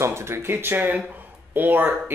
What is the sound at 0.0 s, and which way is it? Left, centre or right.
Speech, right.